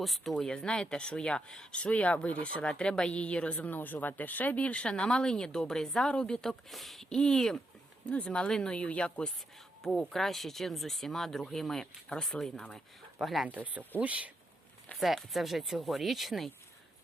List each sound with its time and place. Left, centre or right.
0.0 s speech: centre
0.3 s speech: centre
1.7 s speech: left
2.6 s speech: centre
3.8 s speech: left; by 6.6 s centre
6.7 s speech: centre
8.1 s speech: left
9.8 s speech: centre
13.5 s speech: right
14.9 s speech: centre